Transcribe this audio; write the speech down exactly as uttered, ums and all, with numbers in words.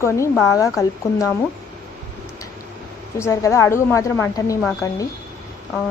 కొని బాగా కలుపుకుందాము. చూసారు కదా, అడుగు మాత్రం అంటని మాకండి.